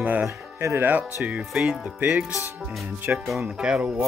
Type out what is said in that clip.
Headed out to feed the pigs and check on the cattle.